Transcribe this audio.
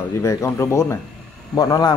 Gì về con robot này. Bọn nó làm.